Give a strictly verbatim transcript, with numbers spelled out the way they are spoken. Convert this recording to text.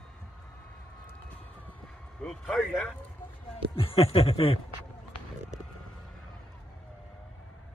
A little tight, huh?